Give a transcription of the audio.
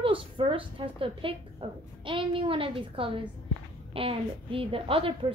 Goes first has to pick of any one of these colors, and the other person.